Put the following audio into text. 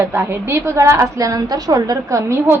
आहे. डीप गळा असल्यानंतर शोल्डर कमी होत.